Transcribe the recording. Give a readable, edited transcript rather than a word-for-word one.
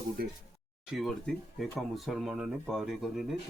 कुठे वरती एका मुसलमानाने पहारेकरीने.